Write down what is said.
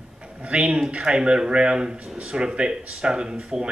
Then came around sort of that started informing.